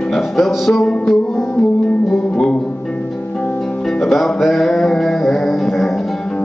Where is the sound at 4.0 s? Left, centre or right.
Centre.